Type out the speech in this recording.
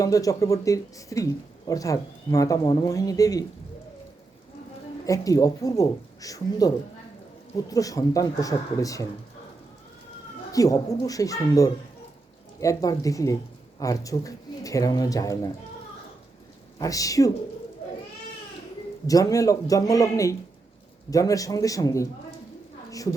চক্রবর্তীর স্ত্রী অর্থাৎ মাতা মনমোহিনী দেবী একটি অপূর্ব সুন্দর পুত্র সন্তান প্রসব করেছেন। কি অপূর্ব সেই সুন্দর, একবার দেখলে আর চোখ ফেরানো যায় না। আর শিশু জন্মলগ্নেই, জন্মের সঙ্গে সঙ্গেই শুধু।